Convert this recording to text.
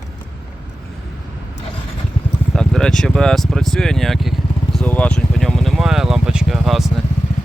Так, до речі, АБС працює, ніяких зауважень по ньому немає, лампочка гасне.